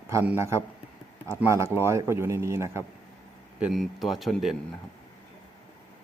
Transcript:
พันนะครับ อัดมาหลักร้อยก็อยู่ในนี้นะครับ เป็นตัวชนเด่นนะครับ